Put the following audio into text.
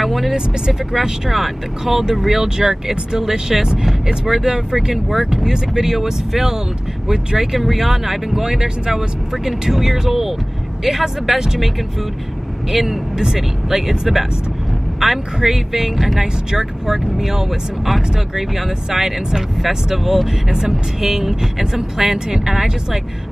I wanted a specific restaurant called The Real Jerk. It's delicious. It's where the freaking Work music video was filmed with Drake and Rihanna. I've been going there since I was freaking 2 years old. It has the best Jamaican food in the city. Like, it's the best. I'm craving a nice jerk pork meal with some oxtail gravy on the side and some festival and some ting and some plantain. And I just like,